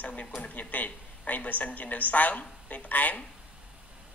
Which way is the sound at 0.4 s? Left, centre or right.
Left.